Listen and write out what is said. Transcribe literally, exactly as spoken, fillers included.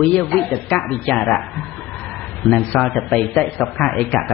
វាវិតកវិចារៈ នឹងសល់តែបៃតិសុខៈឯក។